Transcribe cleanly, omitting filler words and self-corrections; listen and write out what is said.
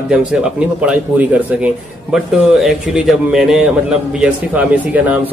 माध्यम से अपनी वो पढ़ाई पूरी कर सकें। बट एक्चुअली जब मैंने मतलब बीएससी फार्मेसी का नाम।